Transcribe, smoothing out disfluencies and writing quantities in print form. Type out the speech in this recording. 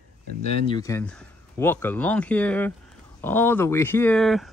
And then you can walk along here, all the way here.